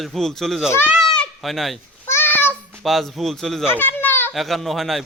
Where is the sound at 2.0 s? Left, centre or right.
Left.